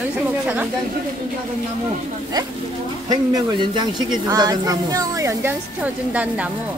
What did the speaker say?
연수목차가? 연장시켜준다는 나무. 에? 생명을 연장시켜준다는 나무. 생명을 연장시켜준다는 나무.